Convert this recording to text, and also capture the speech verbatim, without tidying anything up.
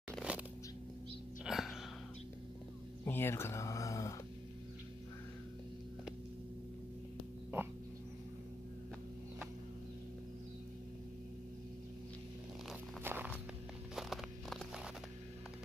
見えるかな。